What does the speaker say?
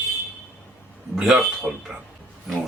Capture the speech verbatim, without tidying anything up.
বৃহৎ ফল প্রাপ্ত। নমস্কার।